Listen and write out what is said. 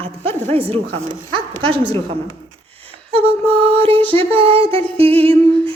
А тепер давай з рухами. Так, покажемо з рухами. В морі живе дельфін.